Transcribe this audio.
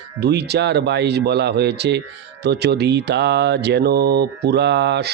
2, 4, 22 বলা হয়েছে। প্রচোদিতা যেন পুরা।